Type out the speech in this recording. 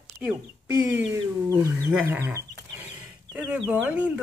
Piu, piu. Tudo bom, lindo?